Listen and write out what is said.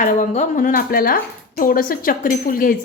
वांगं, म्हणून आपल्याला थोडंसं चक्री फूल घ्यायचं.